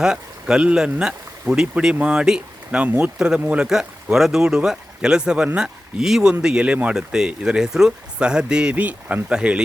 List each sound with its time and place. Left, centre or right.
0.0 s speech: centre
2.8 s speech: right
3.2 s speech: centre
3.7 s speech: centre